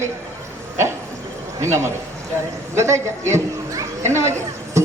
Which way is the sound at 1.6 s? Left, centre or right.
Right.